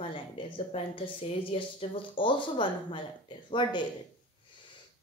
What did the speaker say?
My leg days. The panther says, yesterday was also one of my leg days. What day is it?